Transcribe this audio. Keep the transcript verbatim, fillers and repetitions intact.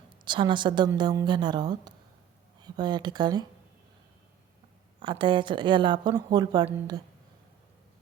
छान असा दम देऊन घेणार आहोत. हे पहा या ठिकाणी. आता याच्या याला आपण होल पाडून.